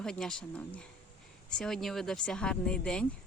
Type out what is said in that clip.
Доброго дня, шановні. Сьогодні видався гарний день.